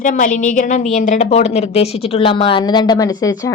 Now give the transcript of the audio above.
മലിനീകരണ നിയന്ത്രണ ബോർഡ് നിർദ്ദേശിച്ചിട്ടുള്ള മാനദണ്ഡമനുസരിച്ചാണ്.